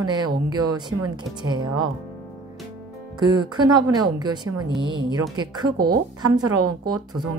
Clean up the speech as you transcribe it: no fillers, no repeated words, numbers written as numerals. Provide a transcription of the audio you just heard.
옮겨 심은 개체예요. 그 큰 화분에 옮겨 심으니 이렇게 크고 탐스러운 꽃 두 송이.